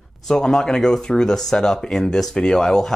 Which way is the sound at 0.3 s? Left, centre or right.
Centre.